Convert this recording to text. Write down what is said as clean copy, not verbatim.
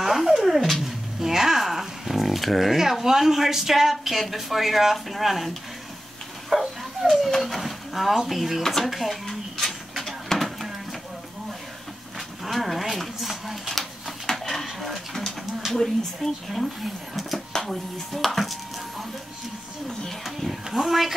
Yeah. Okay. You got one more strap, kid, before you're off and running. Oh, baby, it's okay. All right. What do you think, huh? What do you think? Yeah. Oh my